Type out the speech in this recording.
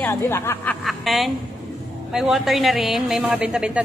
Di ba? And may water na rin. May mga benta-benta.